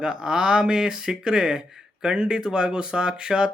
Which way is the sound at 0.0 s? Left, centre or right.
Right.